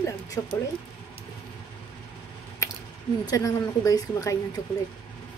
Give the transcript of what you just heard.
Love chocolate. Minsan lang naman ako, guys, kumakain ng chocolate.